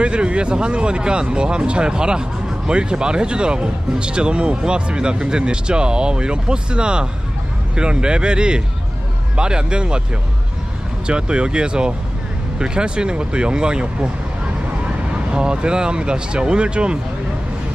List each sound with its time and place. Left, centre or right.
0.0 s speech: right
11.1 s speech: right
15.3 s speech: right